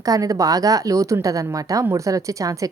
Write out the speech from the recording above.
అనేది బాగా లోతు ఉంటుంది అనమాట, ముడతలు వచ్చే ఛాన్స్.